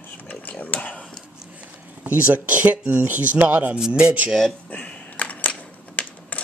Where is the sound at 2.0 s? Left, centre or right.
Right.